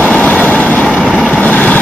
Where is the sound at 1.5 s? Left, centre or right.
Left.